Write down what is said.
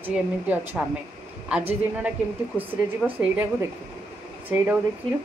ଆଜି ଏମିତି ଅଛୁ ଆମେ, ଆଜି ଦିନଟା କେମିତି ଖୁସିରେ ଯିବ ସେଇଟାକୁ ଦେଖିବୁ, ସେଇଟାକୁ ଦେଖିକି।